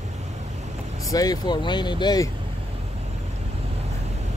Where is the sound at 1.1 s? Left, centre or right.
Centre.